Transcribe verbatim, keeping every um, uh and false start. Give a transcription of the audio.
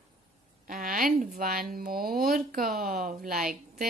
And one more curve like this.